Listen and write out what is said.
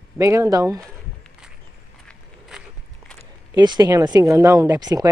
Bem grandão. Esse terreno assim, grandão, 10 por 50.